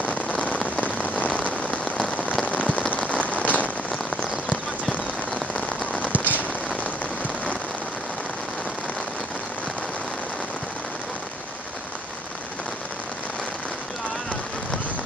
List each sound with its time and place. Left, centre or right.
0.0 s rain on surface: left
5.6 s rain on surface: left
6.2 s a sound: left